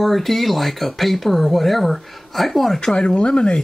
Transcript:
Like a paper or whatever, I'd want to try to eliminate.